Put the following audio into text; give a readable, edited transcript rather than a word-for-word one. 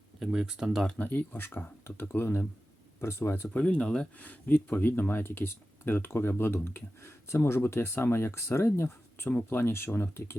Якби як стандартна, і важка. Тобто, коли вони пересуваються повільно, але відповідно мають якісь додаткові обладунки. Це може бути саме як середня в цьому плані, що воно тільки.